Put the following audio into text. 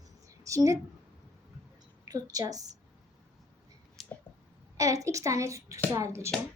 Şimdi tutacağız. Evet, iki tane tuttuk sadece.